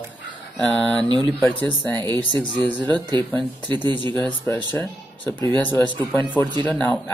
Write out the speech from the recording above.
Newly purchased 8600 3.33 GHz processor. So previous was 2.40, now